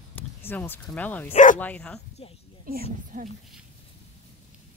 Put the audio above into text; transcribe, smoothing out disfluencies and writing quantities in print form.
He's almost Carmelo. He's so light, huh? Yeah, he is. Yeah, the sun.